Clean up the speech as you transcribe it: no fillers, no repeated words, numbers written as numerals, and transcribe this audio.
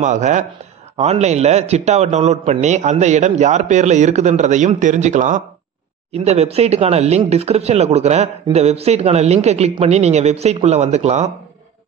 ஆன்லைனில் சிட்டாவை டவுன்லோட் பண்ணி அந்த இடம் யார் பேரில் இருக்குதுன்றதையும் தெரிஞ்சுக்கலாம். இந்த வெப்சைட்டுக்கான லிங்க் டிஸ்கிரிப்ஷனில் கொடுக்குறேன். இந்த வெப்சைட்டுக்கான லிங்கை கிளிக் பண்ணி நீங்கள் வெப்சைட்குள்ளே வந்துக்கலாம்.